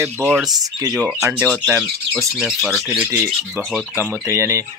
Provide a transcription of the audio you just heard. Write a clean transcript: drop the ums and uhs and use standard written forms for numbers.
Birds के जो अंडे होते हैं उसमें फर्टिलिटी बहुत कम होती है, यानी।